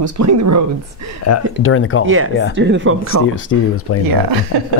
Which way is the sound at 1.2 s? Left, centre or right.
Left.